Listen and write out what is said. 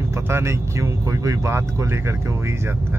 पता नहीं क्यों कोई कोई बात को लेकर के हो ही जाता है।